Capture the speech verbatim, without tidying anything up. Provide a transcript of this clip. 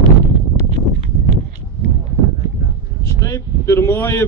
Štai pirmoji.